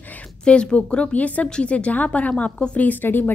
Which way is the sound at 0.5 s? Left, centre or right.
Centre.